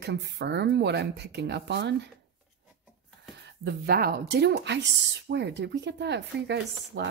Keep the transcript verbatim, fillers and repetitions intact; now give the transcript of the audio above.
Confirm what I'm picking up on. The vow. Didn't I swear, did we get that for you guys last?